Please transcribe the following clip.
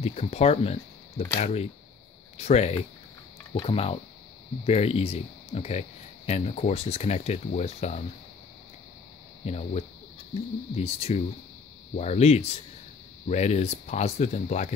The compartment, the battery tray, will come out very easy, okay? And of course, it's connected with, you know, with these two wire leads. Red is positive and black